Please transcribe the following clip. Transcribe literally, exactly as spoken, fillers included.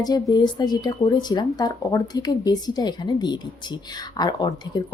যে বেরেস্তা যেটা করেছিলাম তার অর্ধেকের বেশিটা এখানে দিয়ে দিচ্ছি, আর অর্ধেকের।